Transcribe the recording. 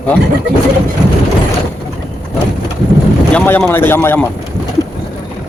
हा? यम्मा यम्मा म्हणा एकदा, यम्मा यम्मा.